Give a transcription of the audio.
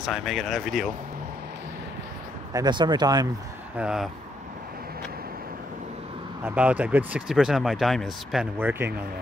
I make another video. In the summertime, about a good 60% of my time is spent working on